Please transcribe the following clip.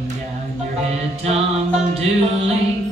Down your head, Tom Dooley.